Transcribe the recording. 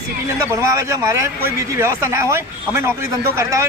સિટીની અંદર ભણવા આવે છે. મારે કોઈ બીજી વ્યવસ્થા ના હોય, અમે નોકરી ધંધો કરતા હોય.